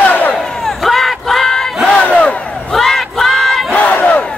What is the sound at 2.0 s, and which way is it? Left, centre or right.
Battle cry, left.